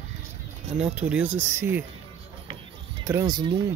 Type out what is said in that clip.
A natureza se translumbra.